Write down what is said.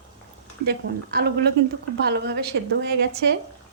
দেখুন আলুগুলো কিন্তু খুব ভালোভাবে সেদ্ধ হয়ে গেছে।